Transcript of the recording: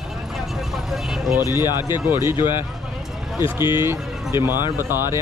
और ये आगे घोड़ी जो है इसकी डिमांड बता रहे हैं।